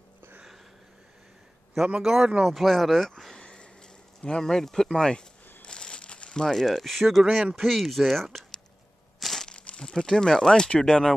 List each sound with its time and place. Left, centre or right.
2.0 s speech: centre
3.3 s a sound: left
5.6 s crumpling: left; by 7.4 s centre
7.5 s speech: centre
9.2 s crumpling: centre
9.5 s speech: left